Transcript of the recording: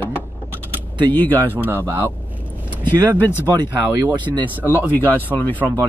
That you guys will know about. If you've ever been to BodyPower, you're watching this, a lot of you guys follow me from Body